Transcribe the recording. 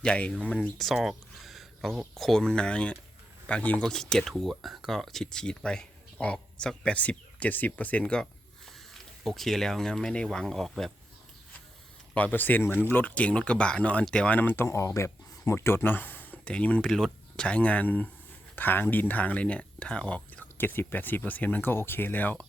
ใหญ่เนอะมันซอก แล้วโคลนมันหนาเงี้ยบางทีมันก็ขี้เกียจถูอะก็ฉีดฉีดๆไปออกสัก80-70%ก็ โอเคแล้วเงี้ยไม่ได้หวังออกแบบ100%เหมือนรถเก๋งรถกระบะเนาะแต่ว่านั้นมันต้องออกแบบหมดจดเนาะแต่อันนี้มันเป็นรถใช้งานทางดินทางอะไรเนี่ย ถ้าออก70-80%มันก็โอเคแล้ว